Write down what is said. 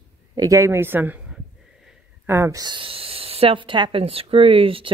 It gave me some self-tapping screws to